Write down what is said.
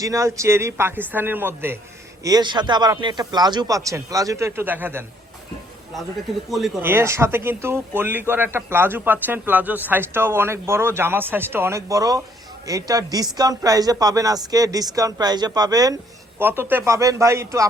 Original cherry পাকিস্তানের মধ্যে। এর সাথে আবার আপনি একটা প্লাজো পাচ্ছেন, প্লাজোটা একটু দেখা দেন। প্লাজোটা কিন্তু কলি করা। এর সাথে কিন্তু কল্লি করা একটা প্লাজো পাচ্ছেন। প্লাজোর সাইজটাও অনেক বড়, জামার সাইজটা অনেক বড়। এটা ডিসকাউন্ট প্রাইসে পাবেন আজকে, ডিসকাউন্ট প্রাইসে পাবেন। কততে পাবেন ভাই একটু?